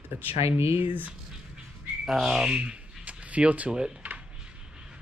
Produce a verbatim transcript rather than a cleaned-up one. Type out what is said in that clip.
A Chinese um, feel to it.